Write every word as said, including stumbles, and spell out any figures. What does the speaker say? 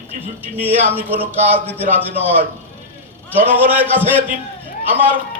Fifty fifty নিয়ে আমি কোনো কাজ দিতে রাজি নয়। জনগণের কাছে আমার।